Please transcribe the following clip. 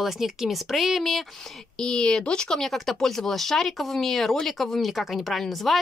Никакими спреями. И дочка у меня как-то пользовалась шариковыми, роликовыми, или как они правильно называются.